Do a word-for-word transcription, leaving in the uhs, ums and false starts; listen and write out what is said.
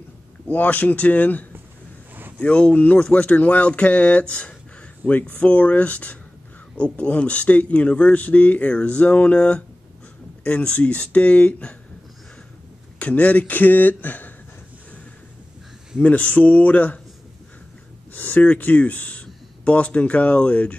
Washington, the old Northwestern Wildcats, Wake Forest, Oklahoma State University, Arizona, N C State, Connecticut, Minnesota, Syracuse, Boston College.